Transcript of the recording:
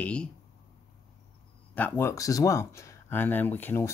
That works as well. And then we can also